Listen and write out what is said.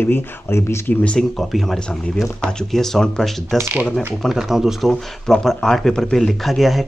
भी, और ये बीच की मिसिंग कॉपी हमारे सामने भी अब आ चुकी है। स्वर्ण पृष्ठ 10 को अगर मैं ओपन करता हूं दोस्तों, proper art paper पे लिखा गया है।